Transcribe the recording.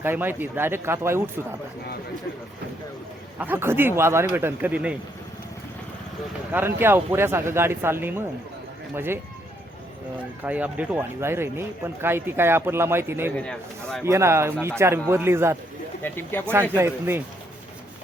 काय माहिती, डायरेक्ट कातवाय उठतो आता. आता कधी बाजारी भेटन कधी नाही, कारण की अहो पुऱ्या सांग गाडी चालली मग म्हणजे काही अपडेट व्हायला जाय रे नाही, पण काय ती काय आपल्याला माहिती नाही भाऊ. ये ना विचार बदली जात, सांगता येत नाही.